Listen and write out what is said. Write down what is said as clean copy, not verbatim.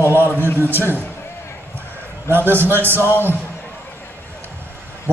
A lot of you do too. Now this next song.